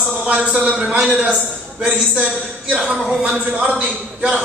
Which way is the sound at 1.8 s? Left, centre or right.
Right.